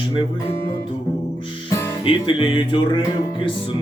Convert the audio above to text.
Не видно душ, і тліють уривки сну.